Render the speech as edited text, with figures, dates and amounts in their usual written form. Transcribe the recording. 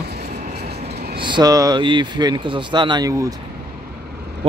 So if you're in Kazakhstan and you would